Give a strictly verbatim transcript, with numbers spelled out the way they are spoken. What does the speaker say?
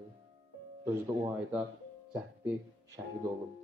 Özü də o ayda cəddi şəhid olubdu.